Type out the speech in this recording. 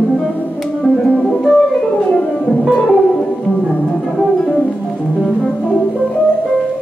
(no speech)